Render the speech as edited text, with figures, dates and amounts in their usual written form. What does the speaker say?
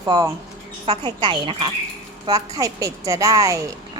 ฟอง ฟักไข่ไก่นะคะ ฟักไข่เป็ดจะได้